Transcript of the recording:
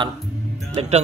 Đặc trưng.